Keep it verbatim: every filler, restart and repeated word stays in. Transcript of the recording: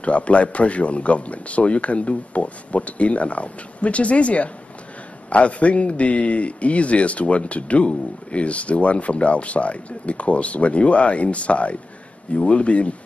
to apply pressure on government. So you can do both, both in and out. Which is easier? I think the easiest one to do is the one from the outside, because when you are inside, you will be